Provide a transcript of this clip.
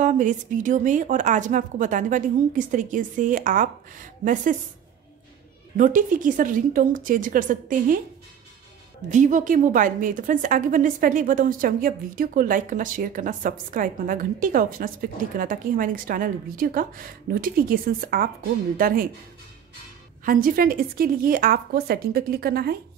मेरे इस वीडियो में। और आज मैं आपको बताने वाली हूँ किस तरीके से आप message notification ringtone change कर सकते हैं वीवो के मोबाइल में। तो फ्रेंड्स, आगे बढ़ने से पहले एक बताना चाहूँगी, आप वीडियो को लाइक करना, शेयर करना, सब्सक्राइब करना, घंटी का ऑप्शन उस पर क्लिक करना ताकि हमारे next channel video का नोटिफिकेशंस आपको मिलता रहे। हाँ जी फ्रेंड, इसके लिए आपको सेटिंग पर क्लिक करना है।